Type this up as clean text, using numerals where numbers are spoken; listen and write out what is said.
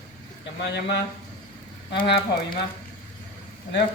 อย่ามา อย่ามา มาหาพ่ออีกมา มาเร็ว